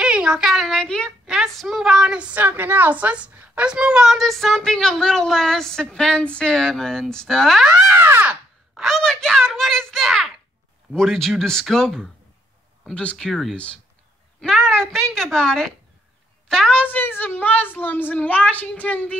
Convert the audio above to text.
Hey, I got an idea. Let's move on to something else. Let's move on to something a little less offensive and stuff. Ah! Oh my God, what is that? What did you discover? I'm just curious. Now that I think about it, thousands of Muslims in Washington,